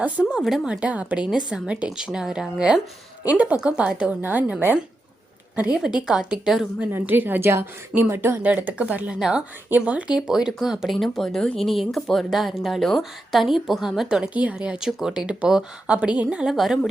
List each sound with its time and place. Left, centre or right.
0.0 s a woman's voice: centre
0.3 s a woman's voice: centre; by 4.5 s right
5.7 s a woman's voice: centre
6.9 s a woman's voice: right
9.1 s speech: centre
9.6 s a woman's voice: centre